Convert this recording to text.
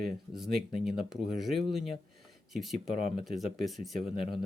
Зникненні напруги живлення ці всі параметри записуються в.